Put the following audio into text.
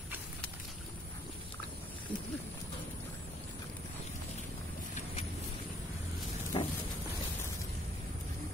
(no speech)